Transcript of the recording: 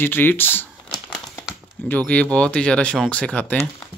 Treats, जो कि ये बहुत ही ज़्यादा शौक़ से खाते हैं।